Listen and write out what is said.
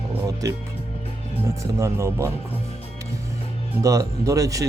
Логотип Національного банку. Да, до речі,